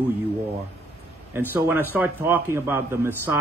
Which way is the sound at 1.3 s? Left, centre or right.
Centre.